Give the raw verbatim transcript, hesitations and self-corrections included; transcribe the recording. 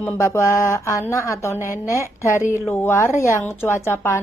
Membawa anak atau nenek dari luar yang cuaca panas.